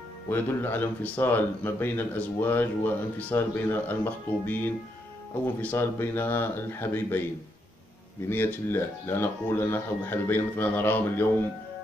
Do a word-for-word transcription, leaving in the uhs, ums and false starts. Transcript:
ويدل على انفصال ما بين الأزواج وانفصال بين المخطوبين أو انفصال بين الحبيبين بنية الله. لا نقول أن الحبيبين مثل ما نراهم اليوم.